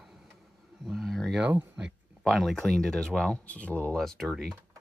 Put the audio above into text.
There we go. I finally cleaned it as well. So it's a little less dirty.